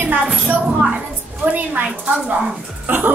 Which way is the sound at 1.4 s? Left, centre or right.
Right.